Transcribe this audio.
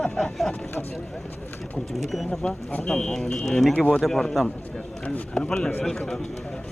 కొంచెం వెనక్కి రండబ్బా, పడతాం. వెనక్కి పోతే పడతాం. కనపడలేదు.